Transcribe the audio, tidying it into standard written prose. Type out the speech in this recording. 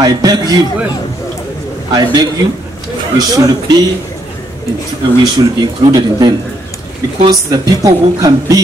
I beg you, we should be included in them, because the people who can be.